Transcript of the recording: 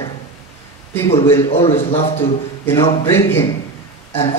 People will always love to, you know, bring him and